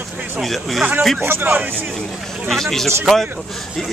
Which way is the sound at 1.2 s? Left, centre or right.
Right.